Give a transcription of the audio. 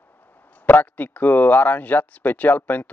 Practic aranjat special pentru